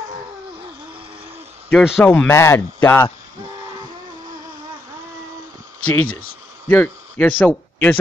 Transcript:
You're so mad, duh. Jesus. You're so.